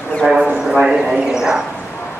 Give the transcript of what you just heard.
Because I wasn't provided anything now.